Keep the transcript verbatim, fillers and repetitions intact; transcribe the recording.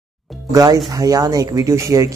Guys, हया ने एक वीडियो शेयर।